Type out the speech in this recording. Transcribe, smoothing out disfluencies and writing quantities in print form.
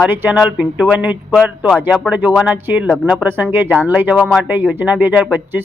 મારી channel Pintubhai news પર. તો આજે આપણે જોવાના છીએ લગ્ન પ્રસંગે જાન લઈ જવા માટે યોજના 2025.